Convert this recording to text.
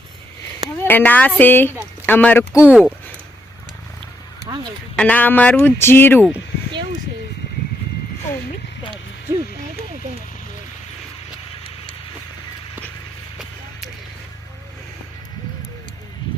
અને આ છે અમારો કૂવો અને આ અમારું જીરું. કેવું છે?